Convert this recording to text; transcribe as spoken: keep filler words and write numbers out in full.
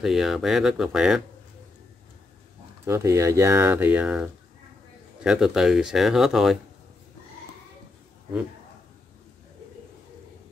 Thì bé rất là khỏe. Nó thì da thì sẽ từ từ sẽ hết thôi. Ừ.